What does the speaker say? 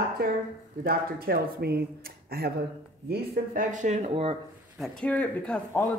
The doctor tells me I have a yeast infection or bacteria because all of